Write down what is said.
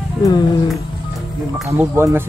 Yung makamove on na.